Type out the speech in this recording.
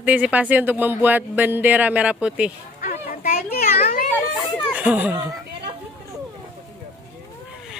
Partisipasi untuk membuat bendera merah putih.